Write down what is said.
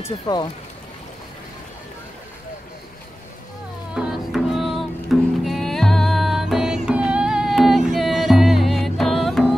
Beautiful.